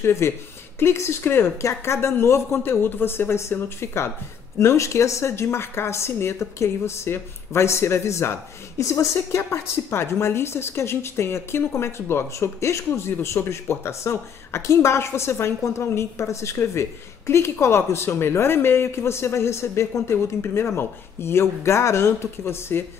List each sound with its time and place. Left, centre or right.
0.0 s a woman's voice: left
1.2 s speech: left
1.6 s a woman's voice: left